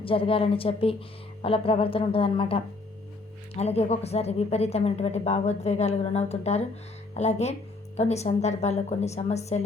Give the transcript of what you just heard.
జరగాలని చెప్పి వాళ్ళ ప్రవర్తన ఉంటుందన్నమాట. అలాగే ఒక్కొక్కసారి విపరీతమైనటువంటి భావోద్వేగాలకు లోనవుతుంటారు. అలాగే కొన్ని సందర్భాల్లో కొన్ని సమస్యలు.